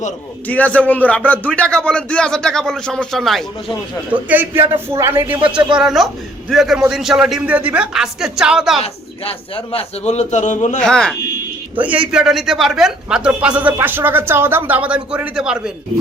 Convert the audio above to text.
পারবো। ঠিক আছে বন্ধুরা, আপনারা 2 টাকা বলেন, 2000 টাকা বলেন, সমস্যা নাই। কোনো সমস্যা নেই। তো এই পেয়ারটা ফুল আনে ডিম বাচ্চা করানো, দুই একের মধ্যে ইনশাল্লাহ ডিম দিয়ে দিবে। আজকে চাওয়া দাম গাছ আর মাছে বললে তো আর হইবো না। হ্যাঁ, তো এই পেয়ারটা নিতে পারবেন মাত্র 5500 টাকা চাওয়া দাম, দামাদামি করে নিতে পারবেন।